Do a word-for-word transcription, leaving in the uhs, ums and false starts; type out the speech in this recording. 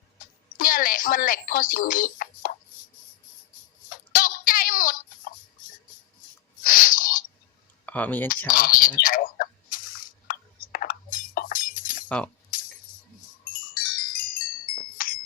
เนี่ยแหละมันแหลกเพราะสิ่งนี้ ตกใจหมด อ๋อมี enchant เอา